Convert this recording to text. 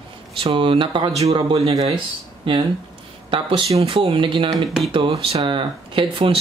So, napaka-durable niya, guys. Yan. Tapos yung foam na ginamit dito sa headphones.